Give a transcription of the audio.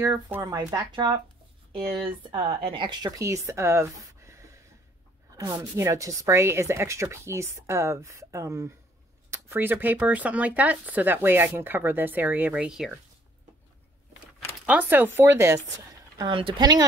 Here for my backdrop is an extra piece of, you know, to spray is an extra piece of freezer paper or something like that. So that way I can cover this area right here. Also for this, depending on